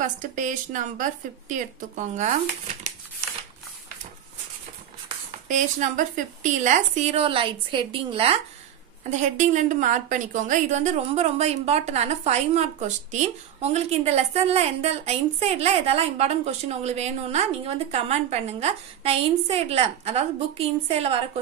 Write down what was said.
First page number 50 எடுத்துக்கோங்க. Page number 50ல zero lights ஹெட்டிங்ல அந்த ஹெட்டிங்ல இருந்து மார்க் பண்ணிக்கோங்க. இது வந்து ரொம்ப ரொம்ப இம்பார்ட்டன்டான 5 மார்க் கொஸ்டின். உங்களுக்கு இந்த லெசன்ல எந்த இன்சைட்ல எதெல்லாம் இம்பார்ட்டன்ட் கொஸ்டின் உங்களுக்கு வேணும்னா நீங்க வந்து கமெண்ட் பண்ணுங்க. நான் இன்சைட்ல, அதாவது புக் இன்சைட்ல வர